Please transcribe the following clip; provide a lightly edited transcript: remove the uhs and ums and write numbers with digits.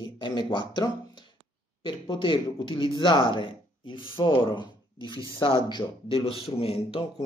M4 per poter utilizzare il foro di fissaggio dello strumento.